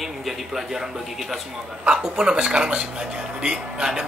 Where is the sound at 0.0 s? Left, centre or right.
Centre.